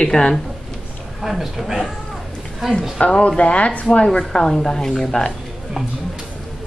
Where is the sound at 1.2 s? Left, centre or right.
Centre.